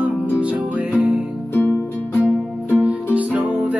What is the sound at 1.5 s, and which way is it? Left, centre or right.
Music, left.